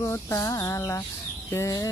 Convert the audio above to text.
তালা।